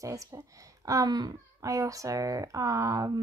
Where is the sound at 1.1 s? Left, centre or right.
Right.